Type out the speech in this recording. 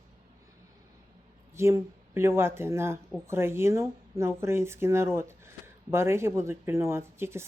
Їм плювати на Україну, на український народ. Бариги будуть пильнувати тільки.